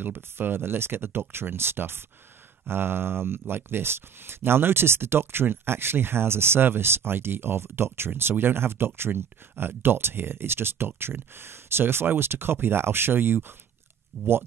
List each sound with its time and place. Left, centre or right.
0.0 s speech: right